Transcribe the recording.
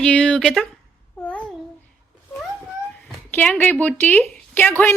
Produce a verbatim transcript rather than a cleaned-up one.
You કે તો ક્યાં ગઈ બુટી? ક્યાં ખોઈ?